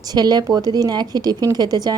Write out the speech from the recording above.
ছেলে প্রতিদিন একই টিফিন খেতে চায়।